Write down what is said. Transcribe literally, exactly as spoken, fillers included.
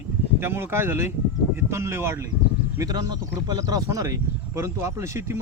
त्यामुळं काय झालंय, हे तण लय वाढलंय मित्रांनो. तो खुरपायला त्रास होणार आहे, परंतु आपलं शेती.